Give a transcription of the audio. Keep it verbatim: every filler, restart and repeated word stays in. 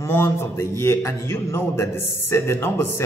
Month of the year, and you know that the, the number seven.